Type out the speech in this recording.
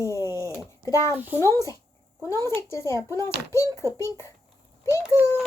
그 다음 분홍색. 분홍색 주세요. 분홍색. 핑크, 핑크, 핑크.